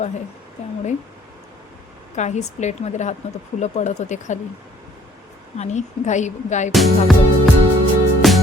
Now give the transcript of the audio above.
आहे, त्यामुळे काहीच प्लेटमध्ये राहत नव्हतं. फुलं पडत होते खाली आणि गाय पण घाबरत होती.